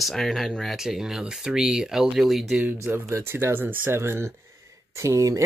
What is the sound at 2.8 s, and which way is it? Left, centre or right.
Speech, right.